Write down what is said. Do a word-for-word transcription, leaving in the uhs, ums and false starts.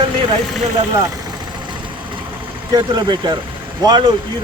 Rice మిల్లర్ల చేతిలో పెట్టారు. వాళ్ళు ఈ.